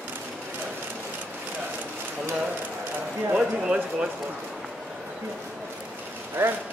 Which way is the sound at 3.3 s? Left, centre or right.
Centre.